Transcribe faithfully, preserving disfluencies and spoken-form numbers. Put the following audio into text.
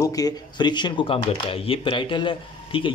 के फ्रिक्शन को कम करता है। ये पेराइटल है, ठीक है।